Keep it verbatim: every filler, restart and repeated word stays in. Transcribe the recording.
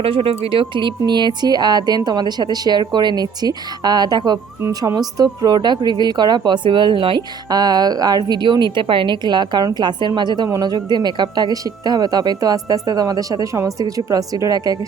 ছোটো ছোটো video clip নিয়েছি, দেন তোমাদের সাথে শেয়ার করে নিচ্ছি। দেখো, সমস্ত প্রোডাক্ট রিভিল করা পসিবল নয়, আর ভিডিও নিতে পারিনি, কারণ ক্লাসের মাঝে তো মনোযোগ দিয়ে মেকআপটা আগে শিখতে হবে, তবেই তো আস্তে আস্তে তোমাদের সাথে সমস্ত কিছু প্রসিডিওর একে একে।